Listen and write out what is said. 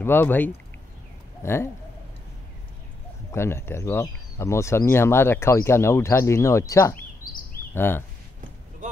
वाह भाई, हैं हमका न टरवाओ। अब मौसमी हमारा रखा हो क्या ना उठा ली ना अच्छा। हाँ।